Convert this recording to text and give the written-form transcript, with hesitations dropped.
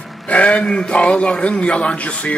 Ben dağların yalancısıyım.